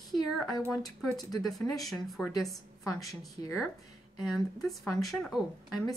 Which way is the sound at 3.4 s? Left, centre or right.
Right.